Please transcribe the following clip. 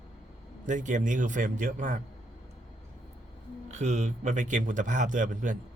เล่นเกมนี้คือเฟรมเยอะมาก คือมันเป็นเกมคุณภาพด้วยเพื่อนๆ